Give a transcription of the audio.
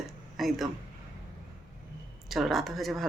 একদম। চলো, রাত হয়েছে, ভালো।